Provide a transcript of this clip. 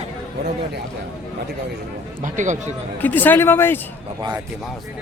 बरोबर आहे आपल्या भाटीगावचे. भाटेगावचे का? किती सांगली बाबा याची? बाबा ते माणूस.